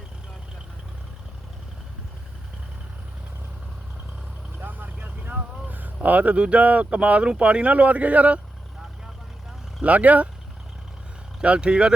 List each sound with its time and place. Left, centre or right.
4.6 s vehicle: right
5.6 s speech: right
9.8 s speech: right
11.3 s speech: centre